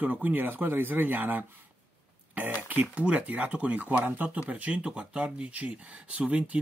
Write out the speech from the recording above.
Quindi la squadra israeliana, che pure ha tirato con il 48%, 14 su 29.